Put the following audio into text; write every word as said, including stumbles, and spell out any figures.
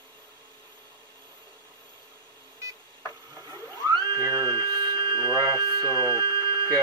Here's Russell.